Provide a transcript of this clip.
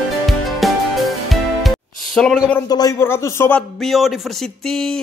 Assalamualaikum warahmatullahi wabarakatuh, Sobat Biodiversity.